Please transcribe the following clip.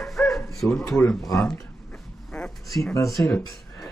So einen tollen Brand sieht man selbst.